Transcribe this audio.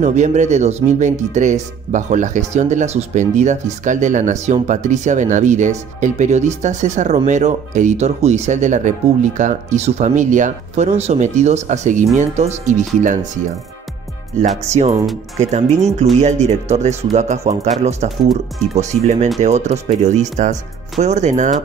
Noviembre de 2023, bajo la gestión de la suspendida fiscal de la Nación Patricia Benavides, el periodista César Romero, editor judicial de La República, y su familia fueron sometidos a seguimientos y vigilancia. La acción, que también incluía al director de Sudaca Juan Carlos Tafur y posiblemente otros periodistas, fue ordenada